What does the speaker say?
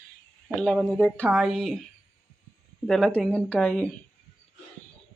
ಎಲ್ಲ ಬಂದಿದೆ. ಕಾಯಿ ಇದೆಲ್ಲ ತೆಂಗಿನಕಾಯಿ.